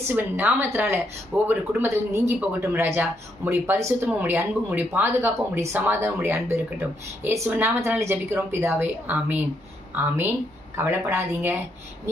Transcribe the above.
இயேசுவின் நாமத்தினால ஒவ்வொரு குடும்பத்திலும் நீங்கி போகட்டும் ராஜா. உம்முடைய பரிசுத்தமும் உம்முடைய அன்பும் உம்முடைய பாதுகாப்பும் உம்முடைய சமாதானம் உம்முடைய அன்பு இருக்கட்டும். இயேசுவின் நாமத்தினால ஜெபிக்கிறோம் பிதாவே, ஆமீன், ஆமீன். கவலைப்படாதீங்க.